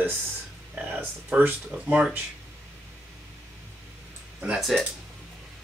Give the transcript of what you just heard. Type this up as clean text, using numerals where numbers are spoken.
This as the 1st of March, and that's it.